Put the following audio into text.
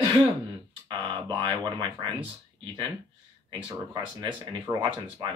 by one of my friends, Ethan. Thanks for requesting this, and if you're watching this, by